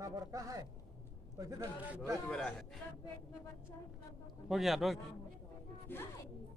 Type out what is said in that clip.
बड़का है, बहुत बड़ा है। हो गया।